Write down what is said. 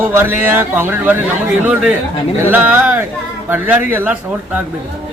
ಬರ್ಲಿ, ಕಾಂಗ್ರೆಸ್ ಬರ್ಲಿ, ನಮಗೆ ಏನೂ ಇಲ್ರಿ. ಎಲ್ಲ ಪ್ರಜಾರಿಗೆ ಎಲ್ಲ ಸವಲತ್ತು ಆಗ್ಬೇಕು.